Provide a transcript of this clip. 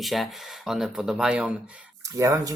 się one podobają. Ja Wam